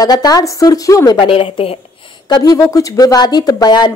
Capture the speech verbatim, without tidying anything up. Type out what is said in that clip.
लगातार सुर्खियों में बने रहते हैं। कभी वो कुछ विवादित बयान।